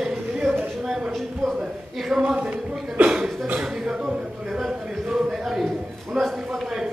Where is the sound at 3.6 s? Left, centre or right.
Centre.